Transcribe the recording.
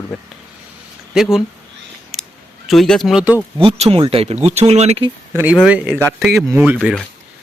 করবেন। দেখুন, চই গাছ মূলত গুচ্ছমূল টাইপের। গুচ্ছমূল মানে কি? দেখুন, এইভাবে এর গাছ থেকে মূল বের হয়।